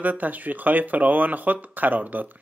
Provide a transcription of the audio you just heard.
تشویق های فراوان خود قرار داد.